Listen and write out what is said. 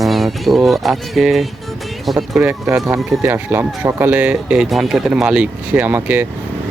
তো আজকে হঠাৎ করে একটা ধান খেতে আসলাম। সকালে এই ধান ক্ষেতের মালিক সে আমাকে